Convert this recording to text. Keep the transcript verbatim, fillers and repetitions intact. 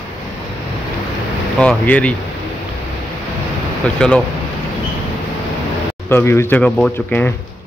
हाँ ये रही। तो चलो, तो अभी उस जगह पहुँच चुके हैं।